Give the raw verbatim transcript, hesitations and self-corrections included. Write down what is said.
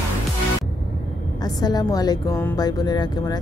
আসসালামু আলাইকুম ভাই বোনেরা, কেমন?